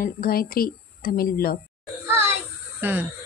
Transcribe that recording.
Gayathri Tamil vlog. Hi.